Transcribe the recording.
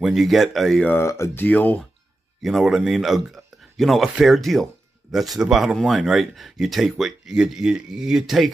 When you get a deal, you know what I mean? A fair deal. That's the bottom line, right? You take what you take.